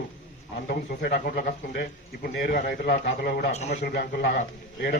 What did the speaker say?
అంతకుముందు సొసైటీ అకౌంట్లోకి వస్తుండే, ఇప్పుడు నేరుగా రైతుల ఖాతాలో కూడా కమర్షియల్ బ్యాంకులాగా వేయడం.